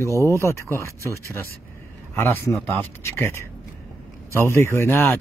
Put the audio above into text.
Нэг уулаа тэхээ гарцсан учраас араас нь одоо алдчих гээд зовлон их байна.